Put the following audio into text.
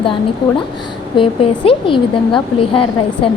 దాన్ని కూడా వేపేసి ఈ విధంగా పులిహోర రైస్.